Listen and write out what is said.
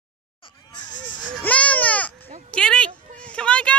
Mama! Get it! Come on, guys!